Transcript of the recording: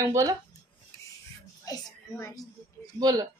बोलो। बोलो।